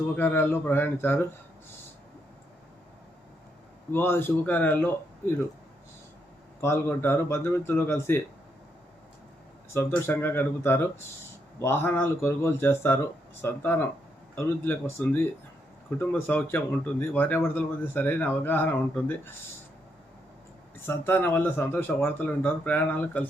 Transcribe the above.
శుభకార్యాల్లో ప్రయాణించారు. వివాహ శుభకార్యాల్లో వీరు పాల్గొంటారు. బంధుమిత్రులు కలిసి సంతోషంగా గడుపుతారు. వాహనాలు కొనుగోలు చేస్తారు. సంతానం అభివృద్ధిలోకి వస్తుంది. కుటుంబ సౌఖ్యం ఉంటుంది. భార్యాభర్తల మధ్య సరైన అవగాహన ఉంటుంది. సంతానం వల్ల సంతోష వార్తలు వింటారు. ప్రయాణాలు కలిసి.